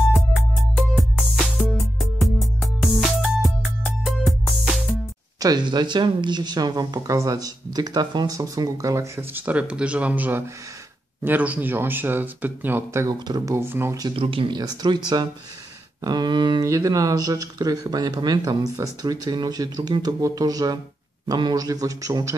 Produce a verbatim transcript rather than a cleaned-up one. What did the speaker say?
Cześć, witajcie. Dzisiaj chciałem Wam pokazać dyktafon w Samsungu Galaxy S cztery. Podejrzewam, że nie różni on się zbytnio od tego, który był w Note drugim i S trójce. Ym, jedyna rzecz, której chyba nie pamiętam w S trójce i Note drugim, to było to, że mamy możliwość przełączenia